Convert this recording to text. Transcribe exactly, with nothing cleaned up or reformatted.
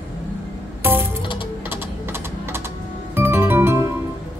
(no speech)